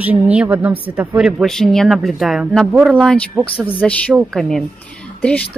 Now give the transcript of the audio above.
Ни в одном светофоре больше не наблюдаю. Набор ланчбоксов с защелками. 3 штуки.